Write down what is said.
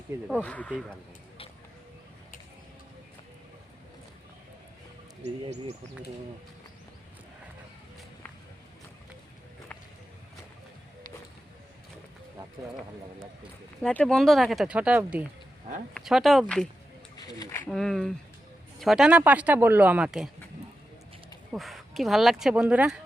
এটাই ভালো লাগে। এদিকে এদিকে ফটো। রাত্রে আরো ভালো লাগে, লাইট। লাইটটা বন্ধ থাকে তো 6টা অবধি। হ্যাঁ, 6টা অবধি। 6টা না 5টা বললো আমাকে। উফ, কি ভাল লাগছে বন্ধুরা।